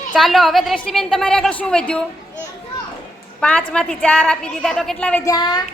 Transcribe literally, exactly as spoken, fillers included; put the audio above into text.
ચાલો, હવે દ્રષ્ટિબેન, તમારે આગળ શું વધ્યું? પાંચમાંથી ચાર આપી દીધા તો કેટલા વધ્યા?